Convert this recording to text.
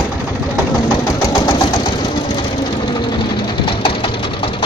(no speech)